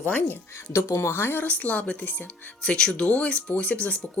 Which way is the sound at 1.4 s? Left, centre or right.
Left.